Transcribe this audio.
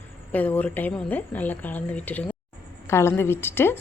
இப்போ இதை ஒரு டைம் வந்து நல்லா கலந்து விட்டுடுங்க. கலந்து விட்டுட்டு.